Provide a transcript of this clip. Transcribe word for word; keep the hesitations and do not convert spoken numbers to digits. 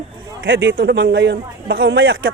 Kaya dito naman ngayon. Baka umayakyat.